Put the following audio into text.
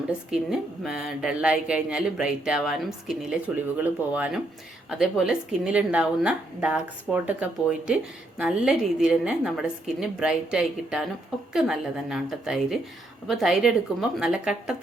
നമ്മുടെ സ്കിന്ന് ഡള്ളായി കഴിഞ്ഞാൽ ബ്രൈറ്റ് ആവാനും സ്കിന്നിലെ ചുളിവുകൾ പോവാനും അതേപോലെ സ്കിന്നിലുണ്ടാവുന്ന ഡാർക്ക് സ്പോട്ടൊക്കെ പോയിട്ട് നല്ല രീതിയിൽ തന്നെ നമ്മുടെ സ്കിന്ന് ബ്രൈറ്റായി കിട്ടാനും ഒക്കെ നല്ലത് തന്നെയാണ് കേട്ടോ തൈര്. അപ്പോൾ തൈര് എടുക്കുമ്പം നല്ല കട്ട